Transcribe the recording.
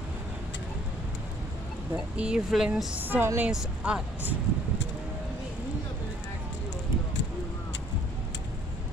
The evening sun is hot.